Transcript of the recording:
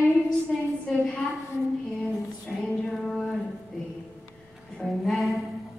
Strange things did happen here, no stranger would it be if we met.